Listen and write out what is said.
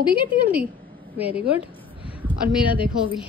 भी कहती जल्दी, वेरी गुड। और मेरा देखो अभी।